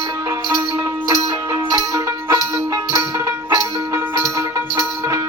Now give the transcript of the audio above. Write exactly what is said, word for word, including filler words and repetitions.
(no speech)